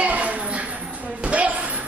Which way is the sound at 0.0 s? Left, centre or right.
Right.